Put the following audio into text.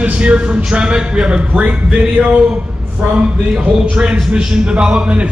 Is here from Tremec. We have a great video from the whole transmission development. If